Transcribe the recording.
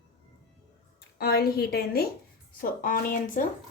Oil heat అయింది. So onions.